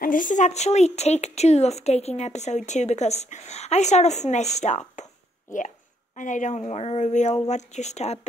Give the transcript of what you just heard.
And this is actually take two of taking episode 2 because I sort of messed up. Yeah, and I don't want to reveal what just happened.